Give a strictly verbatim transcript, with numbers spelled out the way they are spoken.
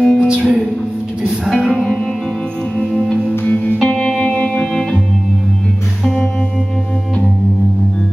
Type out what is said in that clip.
The truth to be found.